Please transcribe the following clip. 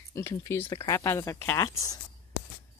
And confuse the crap out of their cats.